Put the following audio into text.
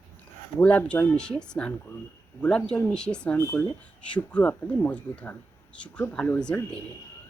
গোলাপ জল মিশিয়ে স্নান করুন। গোলাপ জল মিশিয়ে স্নান করলে শুক্র আপনাদের মজবুত হবে, শুক্র ভালো রেজাল্ট দেবে।